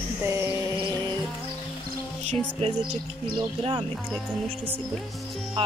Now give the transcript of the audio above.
De 15 kg, cred că, nu știu sigur.